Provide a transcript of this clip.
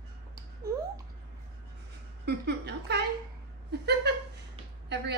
Okay. Every